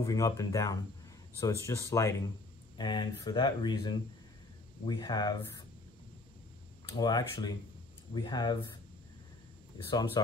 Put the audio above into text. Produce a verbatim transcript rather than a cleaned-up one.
Moving up and down. So it's just sliding. And for that reason, we have, well, actually, we have, so I'm sorry.